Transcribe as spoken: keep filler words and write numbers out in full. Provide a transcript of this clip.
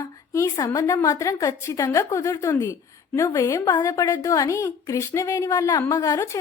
ఈ సంబంధం మాత్రం ఖచ్చితంగా కుదురుతుంది, నువ్వేం బాధపడొద్దు అని కృష్ణవేణి వాళ్ళ అమ్మగారు.